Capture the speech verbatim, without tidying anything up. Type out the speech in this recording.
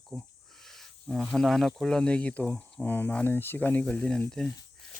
어, 하나하나 골라내기도 어, 많은 시간이 걸리는데.